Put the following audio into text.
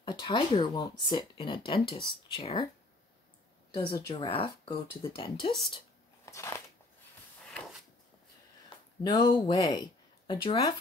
A tiger won't sit in a dentist's chair. Does a giraffe go to the dentist? No way. A giraffe